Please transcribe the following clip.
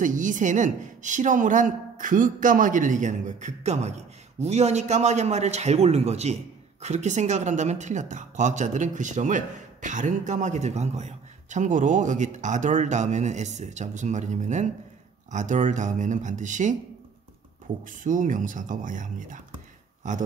이 새는 실험을 한 그 까마귀를 얘기하는 거예요. 그 까마귀. 우연히 까마귀 한 마리를 잘 고른 거지. 그렇게 생각을 한다면 틀렸다. 과학자들은 그 실험을 다른 까마귀들과 한 거예요. 참고로 여기 other 다음에는 s. 자, 무슨 말이냐면은 other 다음에는 반드시 복수 명사가 와야 합니다. other.